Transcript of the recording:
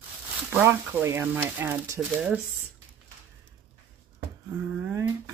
Broccoli I might add to this. All right.